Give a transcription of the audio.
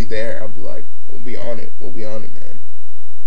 There. I'll be like, we'll be on it. We'll be on it, man.